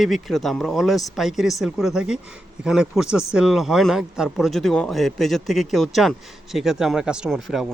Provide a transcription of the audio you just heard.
বিক্রেতা, আমরা অলওয়েজ পাইকারি সেল করে থাকি, এখানে খুচরা সেল হয় না। তারপরে যদি পেজের থেকে কেউ চান সেক্ষেত্রে আমরা কাস্টমার ফিরাবো।